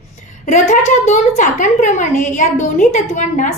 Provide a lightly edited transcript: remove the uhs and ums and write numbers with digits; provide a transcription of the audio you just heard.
रथाच्या दोन चाकांप्रमाणे या दोन्ही तत्वांना.